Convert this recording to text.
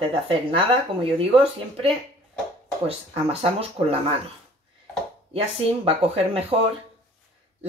Antes de hacer nada, como yo digo, siempre pues amasamos con la mano. Y así va a coger mejor.